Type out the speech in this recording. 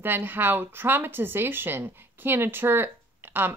Then how traumatization can